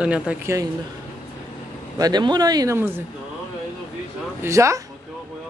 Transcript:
Daniel tá aqui ainda. Vai demorar aí, né, mozinho? Não, já resolvi já. Já? Botei uma goela.